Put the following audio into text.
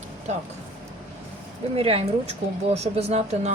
Так, виміряємо ручку, бо щоб знати на